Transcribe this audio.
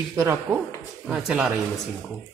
पर आपको चला रही है मशीन को।